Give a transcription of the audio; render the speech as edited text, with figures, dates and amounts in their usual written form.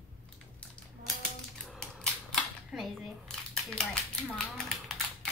Mom. Maisie. She's like, Mom.